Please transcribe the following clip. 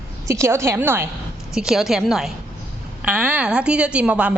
สีเขียวแถมหน่อย สีเขียวแถมหน่อย ถ้า Teacher จีมาวาง